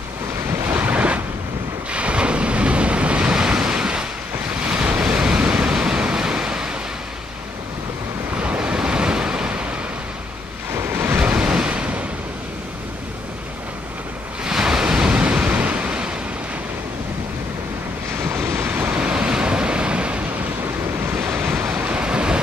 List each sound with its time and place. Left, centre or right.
0.7 s waves: right
1.9 s ocean: right
3.3 s waves: centre
8.4 s waves: right
10.7 s waves: right
11.1 s waves: right
14.4 s waves: centre
18.2 s waves: right
18.9 s waves: right
21.6 s waves: right